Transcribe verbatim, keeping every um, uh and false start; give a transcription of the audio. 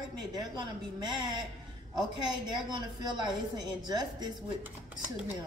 Pregnant, they're gonna be mad. Okay, they're gonna feel like it's an injustice with to them.